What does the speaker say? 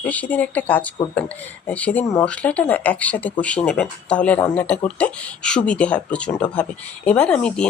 সেদিন একটা কাজ করবেন, সেদিন মশলাটা না একসাথে কষিয়ে নেবেন, তাহলে রান্নাটা করতে সুবিধে হয় প্রচণ্ডভাবে। এবার আমি দিয়ে